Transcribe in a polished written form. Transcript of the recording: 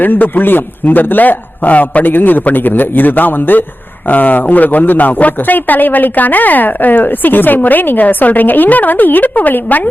2 புள்ளியும் இந்த இடத்துல பண்ணிக்கிறீங்க, இது பண்ணிக்கிறீங்க. இதுதான் வந்து உங்களுக்கு வந்து நான் ஒற்றை தலைவலிக்கான சிகிச்சை முறை நீங்க சொல்றீங்க. இன்னொன்னு வந்து இடுப்பு வலி.